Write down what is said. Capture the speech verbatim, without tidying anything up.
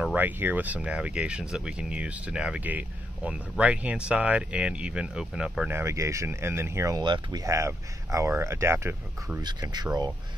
Right here with some navigations that we can use to navigate on the right hand side and even open up our navigation. And then here on the left we have our adaptive cruise control.